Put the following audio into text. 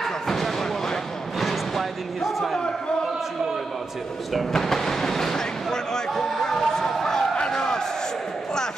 He's just biding his time. Don't you worry about it. Letting Brent Icon wear himself out and a splash.